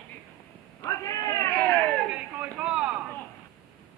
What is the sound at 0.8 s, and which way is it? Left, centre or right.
Cat, left.